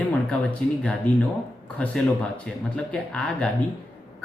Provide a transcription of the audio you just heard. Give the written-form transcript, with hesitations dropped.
મણકા વચ્ચેની ગાદીનો ખસેલો ભાગ છે, મતલબ કે આ ગાદી.